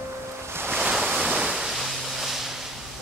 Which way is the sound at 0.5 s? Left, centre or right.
Right.